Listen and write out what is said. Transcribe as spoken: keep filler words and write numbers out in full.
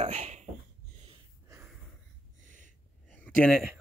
Didn't.